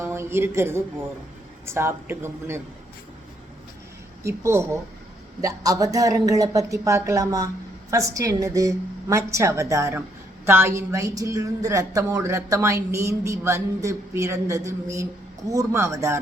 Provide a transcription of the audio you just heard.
இருக்கிறது போகிறோம், சாப்பிட்டு கம்முன்னு இருப்போம். இப்போது இந்த அவதாரங்களை பற்றி பார்க்கலாமா? ஃபஸ்ட்டு என்னது? மச்ச அவதாரம். தாயின் வயிற்றிலிருந்து ரத்தமோடு ரத்தமாய் நீந்தி வந்து பிறந்தது மீன். கூர்ம அவதாரம்.